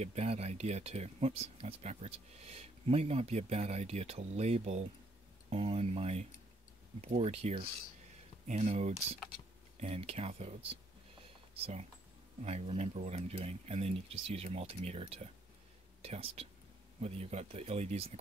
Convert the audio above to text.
A bad idea to, whoops, that's backwards. Might not be a bad idea to label on my board here anodes and cathodes, so I remember what I'm doing, and then you can just use your multimeter to test whether you got the LEDs in the